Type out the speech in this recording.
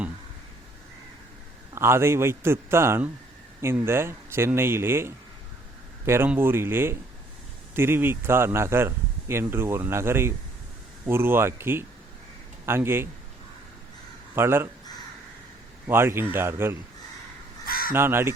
அதை வைத்துத்தான் இந்த சென்னையிலே பெரம்பூரிலே திருவிக நகர் என்று ஒரு நகரை உருவாக்கி அங்கே பலர் வாழ்கின்றார்கள். நான்.